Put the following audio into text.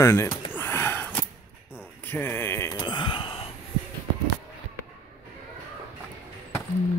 Turn it. Okay.